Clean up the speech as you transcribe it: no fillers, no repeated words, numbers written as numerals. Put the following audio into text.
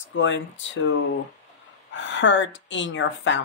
Going to hurt in your family.